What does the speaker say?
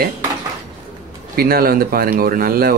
பின்னால் வந்து பாருங்கள், ஒரு நல்ல